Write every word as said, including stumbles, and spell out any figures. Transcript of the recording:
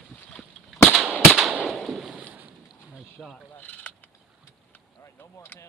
Nice shot. All right, no more hands.